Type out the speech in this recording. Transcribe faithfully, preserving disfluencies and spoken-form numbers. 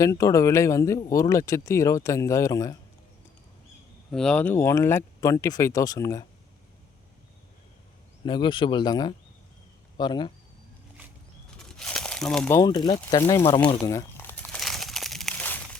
சென்ட்டோட விலை வந்து ஒரு லட்சத்தி இருபத்தஞ்சாயிரங்க. அதாவது one lakh twenty five தௌசண்ட்ங்க. Negotiable தாங்க. பாருங்கள், நம்ம பவுண்ட்ரியில் தென்னை மரமும் இருக்குங்க.